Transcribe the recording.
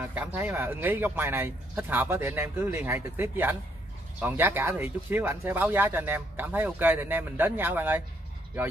Cảm thấy mà ưng ý gốc mai này thích hợp thì anh em cứ liên hệ trực tiếp với ảnh. Còn giá cả thì chút xíu ảnh sẽ báo giá cho anh em. Cảm thấy ok thì anh em mình đến nhau các bạn ơi. Rồi.